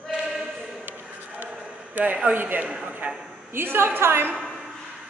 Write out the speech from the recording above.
Good. Oh, you didn't. Okay. You still have time.